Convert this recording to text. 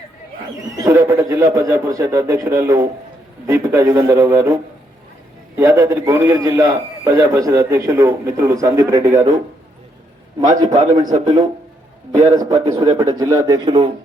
సూర్యాపేట జిల్లా ప్రజా పరిషత్ అధ్యక్షురాలు దీపికా యుగంధరరావు గారు, యాదాద్రి భువనగిరి జిల్లా ప్రజా పరిషత్ అధ్యక్షులు మిత్రులు సందీప్ రెడ్డి గారు, మాజీ పార్లమెంట్ సభ్యులు బీఆర్ఎస్ పార్టీ సూర్యాపేట జిల్లా అధ్యక్షులు.